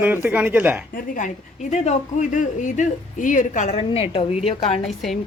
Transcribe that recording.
നിർത്തി കാണിക്കല്ലേ? നിർത്തി കാണിക്കും. ഇത് നോക്കൂ, ഇത് ഈ ഒരു കളർ തന്നെ കേട്ടോ. വീഡിയോ കാണുന്ന ഈ സെയിം.